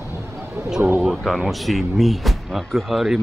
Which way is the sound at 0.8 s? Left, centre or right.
Right.